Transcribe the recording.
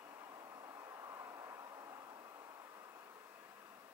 (no speech)